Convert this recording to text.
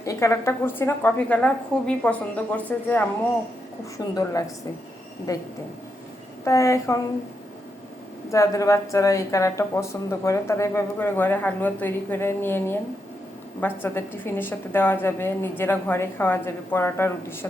এই কালারটা করছি না, কফি কালার খুবই পছন্দ করছে যে আম্মু খুব সুন্দর লাগছে দেখতে। তাই এখন যাদের বাচ্চারা এই কালারটা পছন্দ করে তারা এভাবে করে ঘরে হালুয়া তৈরি করে নিয়ে নিন। বাচ্চাদের টিফিনের সাথে দেওয়া যাবে, নিজেরা ঘরে খাওয়া যাবে, পরোটা রুটির সাথে।